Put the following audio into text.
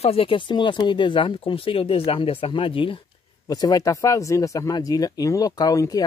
Fazer aqui a simulação de desarme, como seria o desarme dessa armadilha. Você vai estar fazendo essa armadilha em um local em que